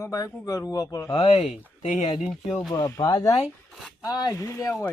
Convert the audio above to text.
Bike શું કરવું આપણે? હય, તે હેડીન ચિયો ભા જાય. આ જી લેવો.